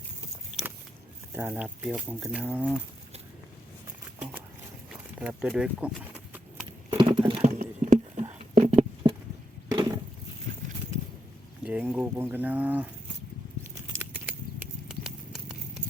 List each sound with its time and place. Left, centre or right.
1.3 s speech: centre
4.2 s a sound: centre
6.9 s patter: centre
8.2 s a sound: centre
11.6 s speech: centre
14.0 s horse: centre